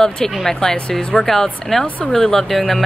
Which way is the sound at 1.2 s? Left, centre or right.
Centre.